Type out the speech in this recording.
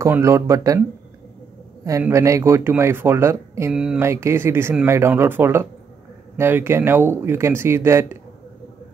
On load button, and when I go to my folder, in my case it is in my download folder. Now you can see that.